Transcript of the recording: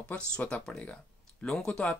पर स्वतः पड़ेगा। लोगों को तो आप।